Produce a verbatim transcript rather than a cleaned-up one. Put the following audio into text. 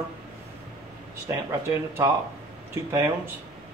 Stamped right there in the top, two pounds.